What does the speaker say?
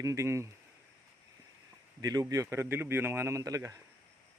Matinding dilubyo, pero dilubyo naman talaga.